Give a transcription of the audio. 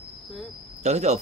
Tớ.